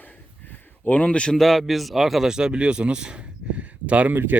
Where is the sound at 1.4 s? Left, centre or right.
Centre.